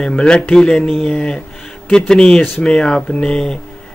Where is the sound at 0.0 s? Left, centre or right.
Centre.